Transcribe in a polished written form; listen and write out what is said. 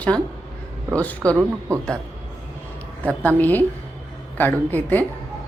छान रोस्ट करून होतात. तर आता मी हे काढून घेते.